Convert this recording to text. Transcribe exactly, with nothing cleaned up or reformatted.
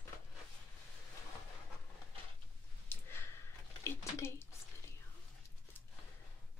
In today's video,